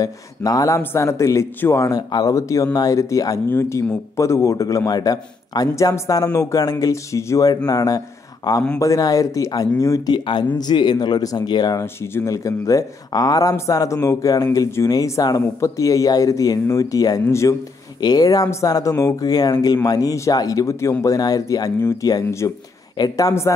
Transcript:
നാലാം സ്ഥാനത്ത് ലച്ചു ആണ് 61,530 വോട്ടുകളുമായിട്ട്. അഞ്ചാം സ്ഥാനം നോക്കുകയാണെങ്കിൽ ഷിജുവേട്ടനാണ്, 50,505 എന്നുള്ളൊരു സംഖ്യയിലാണ് ഷിജു നിൽക്കുന്നത്. ആറാം സ്ഥാനത്ത് നോക്കുകയാണെങ്കിൽ ജുനൈസാണ് 35,805. ഏഴാം സ്ഥാനത്ത് നോക്കുകയാണെങ്കിൽ മനീഷ 29,505. എട്ടാം സ്ഥാനത്ത്